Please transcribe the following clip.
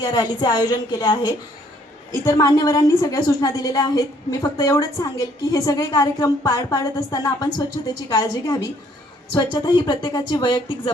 या रॅलीचे आयोजन केले आहे. इतर मान्यवरांनी सगळ्या सूचना दिलेल्या आहेत. मी फक्त एवढंच सांगेल की हे सगळे कार्यक्रम पार पाडत असताना आपण स्वच्छतेची काळजी घ्यावी. स्वच्छता ही प्रत्येकाची वैयक्तिक.